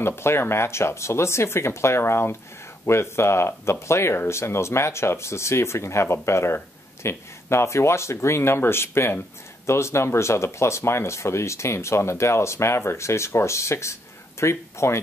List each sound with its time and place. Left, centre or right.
0.0 s speech: left